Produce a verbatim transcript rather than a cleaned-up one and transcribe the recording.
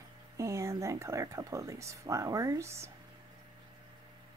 And then color a couple of these flowers.